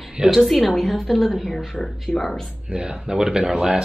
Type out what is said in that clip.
Yeah. But just so you know, we have been living here for a few hours. Yeah, that would have been our last.